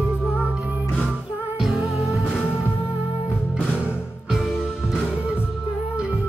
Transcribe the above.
Walking on fire. This girl.